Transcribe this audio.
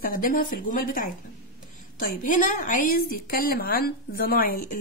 نستخدمها في الجمل بتاعتنا. طيب، هنا عايز يتكلم عن the Nile.